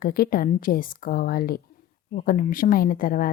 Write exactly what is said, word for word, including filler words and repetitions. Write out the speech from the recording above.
పక్కకి టర్న్ చేసుకోవాలి. ఒక నిమిషం అయిన తర్వాత.